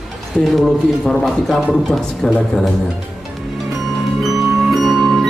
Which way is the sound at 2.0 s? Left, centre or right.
Centre.